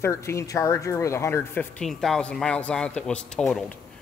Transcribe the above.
13 Charger with 115,000 miles on it that was totaled.